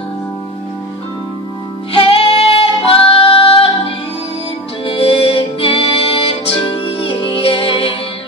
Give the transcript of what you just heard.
People need dignity.